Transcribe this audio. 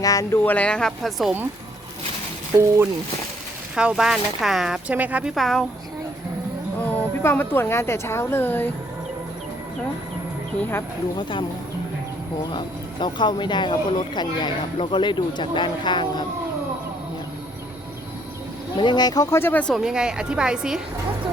งานดูอะไรนะครับ ผสมปูนเข้าบ้านนะครับ ใช่ไหมครับพี่เปา ใช่ครับ โอ้พี่เปามาตรวจงานแต่เช้าเลยฮะนี่ครับดูเขาทำครับโหครับ เราเข้าไม่ได้ครับเพราะรถคันใหญ่ครับ เราก็เลยดูจากด้านข้างครับเนี่ยมันยังไงเขาจะผสมยังไง อธิบายสิ ผส